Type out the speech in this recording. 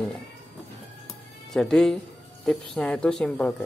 Jadi tipsnya itu simple.